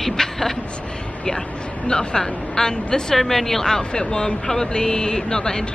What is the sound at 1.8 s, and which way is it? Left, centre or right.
A woman's voice, centre.